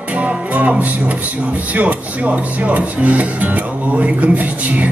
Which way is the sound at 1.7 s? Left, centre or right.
Right.